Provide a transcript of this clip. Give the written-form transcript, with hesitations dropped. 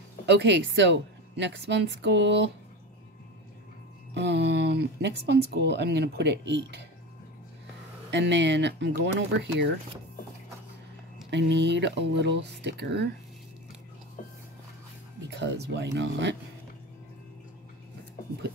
Okay, so next month's goal, I'm going to put it 8. And then I'm going over here. I need a little sticker because why not? Put